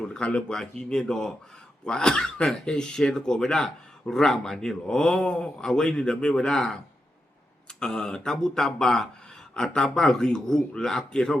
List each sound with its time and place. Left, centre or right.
0.0 s speech: left